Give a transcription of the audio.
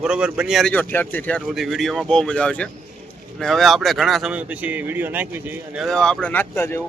બરોબર, બન્યા રહીજો ઠેઠથી ઠેઠ સુધી વિડીયોમાં, બહુ મજા આવશે. અને હવે આપણે ઘણા સમય પછી વિડીયો નાખવી છે અને હવે આપણે નાખતા જવું.